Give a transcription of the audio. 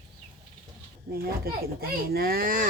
ແມ່ຫາກໍຂຶ້ນແຕ່ໄຮ່ນາ.